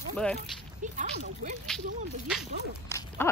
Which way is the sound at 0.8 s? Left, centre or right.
Right.